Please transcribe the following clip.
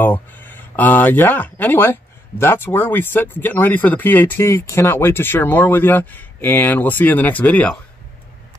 Yeah, anyway, that's where we sit getting ready for the PAT. Cannot wait to share more with you, and we'll see you in the next video.